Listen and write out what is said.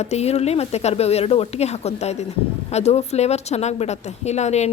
ಮತ್ತು ಈರುಳ್ಳಿ ಮತ್ತು ಕರಿಬೇವು ಎರಡು ಒಟ್ಟಿಗೆ ಹಾಕ್ಕೊತಾ ಇದ್ದೀನಿ. ಅದು ಫ್ಲೇವರ್ ಚೆನ್ನಾಗಿ ಬಿಡುತ್ತೆ, ಇಲ್ಲಾಂದರೆ.